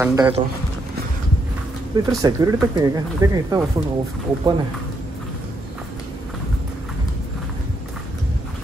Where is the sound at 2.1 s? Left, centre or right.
Centre.